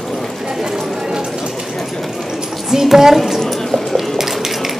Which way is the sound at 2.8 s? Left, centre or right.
Centre.